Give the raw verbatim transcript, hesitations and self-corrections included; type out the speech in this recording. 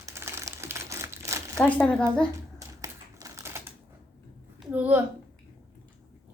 Kaç tane kaldı? Dolu.